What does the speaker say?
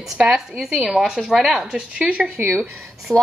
It's fast, easy, and washes right out. Just choose your hue,